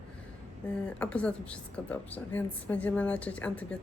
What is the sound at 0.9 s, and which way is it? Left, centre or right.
A woman's voice, centre.